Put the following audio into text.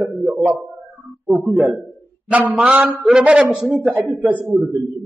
82 uu ku yaalla. Dhammaan culammada muslimiinta xadiidkaasi u wada daliishaday.